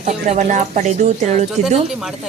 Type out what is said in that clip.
ಪತ್ರವನ್ನ ಪಡೆದು ತೆರಳುತ್ತಿದ್ದು. ಮಾಡ್ತಾ.